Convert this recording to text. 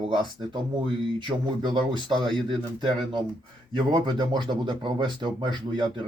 Власне, тому і чому Білорусь стала єдиним тереном Європи, де можна буде провести обмежену ядерну.